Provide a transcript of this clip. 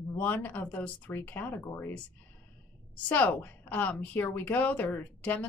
One of those three categories. So here we go. They're